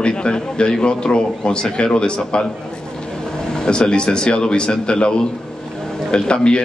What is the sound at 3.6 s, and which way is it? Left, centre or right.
A man's voice, left.